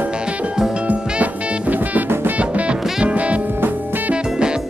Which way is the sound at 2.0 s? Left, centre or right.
Right.